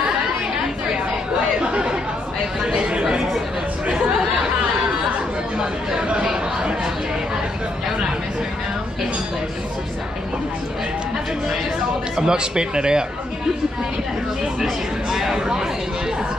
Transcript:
I'm not spitting it out.